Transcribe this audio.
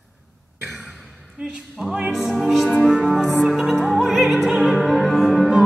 Ich weiß nicht, was sie bedeuten.